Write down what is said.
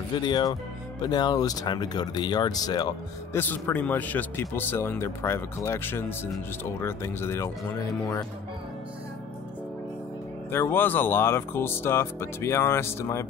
Video, but now it was time to go to the yard sale. This was pretty much just people selling their private collections and just older things that they don't want anymore. There was a lot of cool stuff, but to be honest, in my